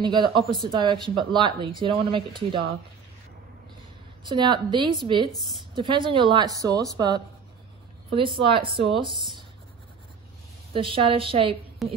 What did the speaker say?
And you go the opposite direction, but lightly, so you don't want to make it too dark. So now these bits, depends on your light source, but for this light source, the shadow shape is